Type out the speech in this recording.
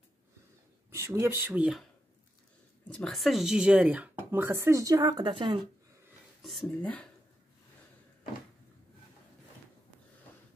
بشوية بشوية، انت ما خصهاش تجي جارية وما خصهاش تجي عاقده ثاني. بسم الله.